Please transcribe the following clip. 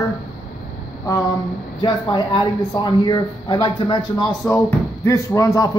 Just by adding this on here. I'd like to mention also, this runs off of